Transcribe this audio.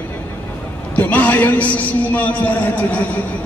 Da mahayansu su ma zarata.